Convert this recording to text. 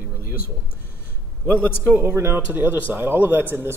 Be really useful. Well, let's go over now to the other side. All of that's in this